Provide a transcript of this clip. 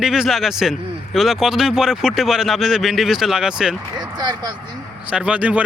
ভেন্ডি বীজ লাগাচ্ছেন, এগুলো কতদিন পরে ফুটতে পারেন আপনি যে ভেন্ডি বীজটা লাগাচ্ছেন? 4-5 দিন। 4-5 দিন পরে।